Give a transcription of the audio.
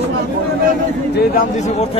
যে দাম দিছি।